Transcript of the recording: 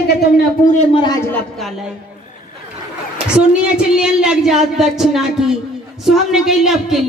कि तुमने पूरे महाराज लपका लए। सो नीच लेन लग जात दक्षिणा की, सो हमने कही लपके।